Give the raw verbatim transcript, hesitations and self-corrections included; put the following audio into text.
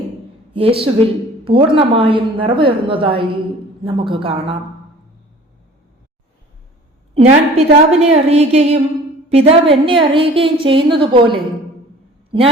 യേശുവിൽ പൂർണ്ണമായും നിറവേറുന്നതായി നമുക്ക് കാണാം. ഞാൻ പിതാവിനെ അറിയുകയും പിതാവ് എന്നെ അറിയുകയും ചെയ്യുന്നതുപോലെ. ഞാൻ.